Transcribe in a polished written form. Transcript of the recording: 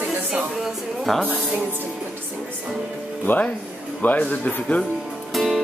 Sing a song. Huh? I think it's difficult to sing a song. Why? Why is it difficult?